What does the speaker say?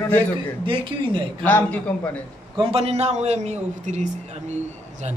দেখিই নাই। নাম কি কোম্পানির? কোম্পানির নাম ওই আমি আমি জানি।